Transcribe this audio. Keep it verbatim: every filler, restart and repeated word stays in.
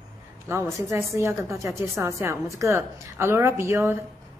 然后我现在是要跟大家介绍一下我们这个 Aulora Bio。